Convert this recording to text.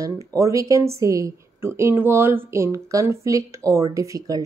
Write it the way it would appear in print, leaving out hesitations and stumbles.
Or we can say to involve in conflict or difficulty.